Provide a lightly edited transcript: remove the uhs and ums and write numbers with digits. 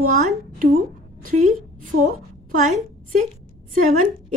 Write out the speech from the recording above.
1 2 3 4 5 6 7।